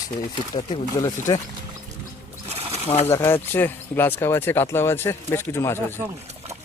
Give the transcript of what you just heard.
এই সিটটাতে, উজ্জ্বলের সিটে মাছ দেখা যাচ্ছে, গ্লাস কাপ আছে, কাতলাও আছে, বেশ কিছু মাছ হয়েছে।